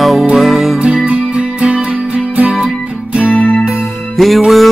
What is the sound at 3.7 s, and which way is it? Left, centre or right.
Music, centre.